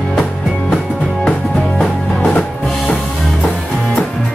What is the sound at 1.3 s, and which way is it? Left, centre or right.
Music, left.